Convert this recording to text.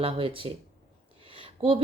হয়েছে। কবি।